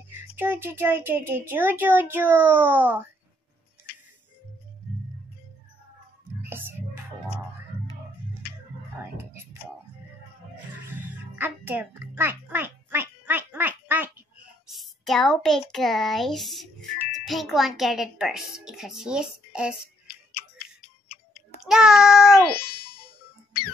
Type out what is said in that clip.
Jo jo jo jo jo jo jo jo. Is it pool? Or did it pull? Up there, my. Stupid guys. The pink one get it burst because he is no.